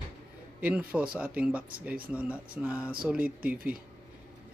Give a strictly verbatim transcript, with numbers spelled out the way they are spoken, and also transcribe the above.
Info sa ating box guys, no, na, na solid T V.